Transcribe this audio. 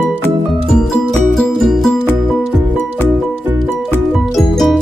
(no speech)